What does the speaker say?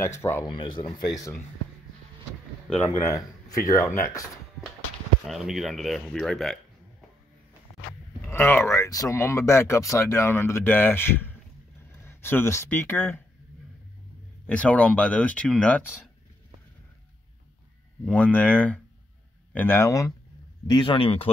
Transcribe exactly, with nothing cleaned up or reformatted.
Next problem is that I'm facing, that I'm gonna figure out next. All right, let me get under there. We'll be right back. All right, so I'm on my back upside down under the dash. So the speaker is held on by those two nuts. One there and that one. These aren't even close.